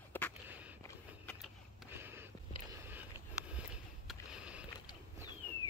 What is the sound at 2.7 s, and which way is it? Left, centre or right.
Vehicle, centre.